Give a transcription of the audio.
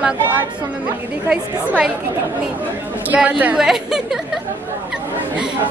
को 800 में मिली। देखा इसकी स्माइल की कितनी वैल्यू है।